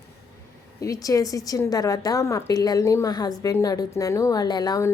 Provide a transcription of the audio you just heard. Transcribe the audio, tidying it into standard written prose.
ఇవి చేసి ఇచ్చిన తర్వాత మా పిల్లల్ని, మా హస్బెండ్ని అడుగుతున్నాను, వాళ్ళు ఎలా.